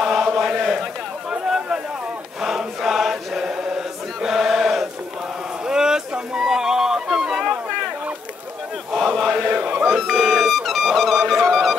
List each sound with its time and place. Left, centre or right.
0.0 s chant: centre
1.3 s a sound: centre
2.4 s chant: centre
5.7 s music: centre
9.2 s chant: centre
9.8 s music: centre